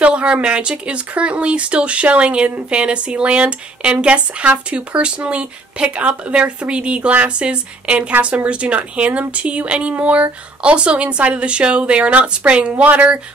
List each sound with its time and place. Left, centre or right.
0.0 s speech: right